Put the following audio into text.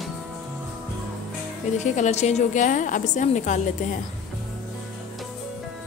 ये देखिए colour change हो गया है। अब इसे हम निकाल लेते हैं।